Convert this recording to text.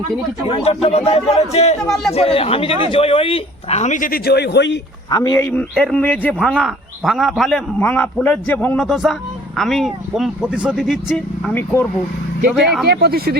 তিনি কিছু হিরণ চট্টোপাধ্যায় বলেছে যে আমি যদি জয়ী হই, আমি এই এর মেয়ে যে ভাঙা ভাঙা ফুলের যে ভগ্নদশা, আমি প্রতিশ্রুতি দিচ্ছি, আমি করব। কে প্রতিশ্রুতি?